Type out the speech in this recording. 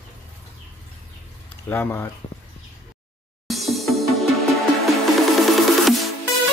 Salamat.